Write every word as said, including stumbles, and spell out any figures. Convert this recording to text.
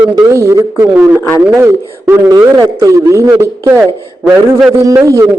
கொண்டே இருக்கும் உன் அன்னை உன் நேரத்தை வீணடிக்க வருவதில்லை.